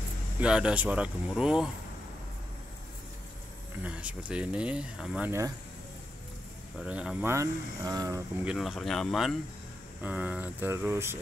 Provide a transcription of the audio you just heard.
Nggak ada suara gemuruh. Nah, seperti ini aman ya. Suaranya aman, kemungkinan lakernya aman. Terus.